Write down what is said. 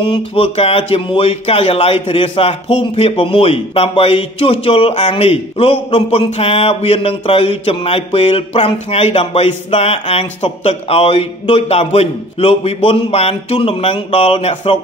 ធ្វើការជាមួយការិយាល័យធារាសាស្ត្រភូមិភាគ6 ដើម្បីជួសជុលអាងនេះ។ លោករំពឹងថាវានឹងត្រូវចំណាយពេល5ថ្ងៃដើម្បីស្ដារអាងស្តុកទឹកឲ្យដូចដើមវិញ។ លោកវិបុលបានជូនដំណឹងដល់អ្នកស្រុក។